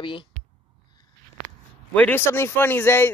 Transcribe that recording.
Wait, do something funny, Zay.